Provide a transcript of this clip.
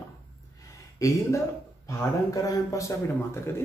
ඒ හින්දා පාඩම් කරාන් පස්සේ අපිට මතකද?